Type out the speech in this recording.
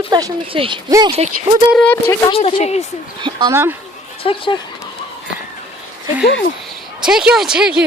Taşını çek. Ve çek. Bu dere hep Çek, aç da çek. Anam. Çek çek. Çekiyor mu? Çekiyor çekiyor.